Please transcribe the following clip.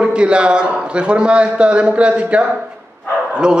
Porque la reforma esta democrática logró